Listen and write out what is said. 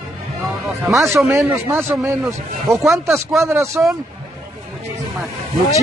No, no. Más o menos, más o menos. ¿O cuántas cuadras son? Muchísimas.